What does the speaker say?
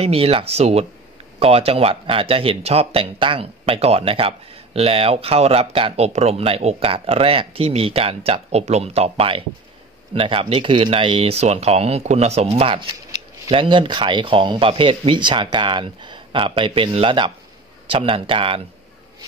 มีหลักสูตรกจังหวัดอาจจะเห็นชอบแต่งตั้งไปก่อนนะครับแล้วเข้ารับการอบรมในโอกาสแรกที่มีการจัดอบรมต่อไป นะครับนี่คือในส่วนของคุณสมบัติ และเงื่อนไขของประเภทวิชาการ ไปเป็นระดับ ชำนาญการ